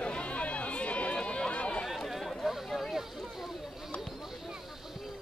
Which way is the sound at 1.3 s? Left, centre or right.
Left.